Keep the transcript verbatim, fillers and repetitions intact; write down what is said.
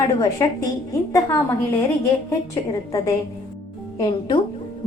ಮಾಡುವ ಶಕ್ತಿ ಇಂತಹ ಮಹಿಳೆಯರಿಗೆ ಹೆಚ್ಚು ಇರುತ್ತದೆ. ಎಂಟು.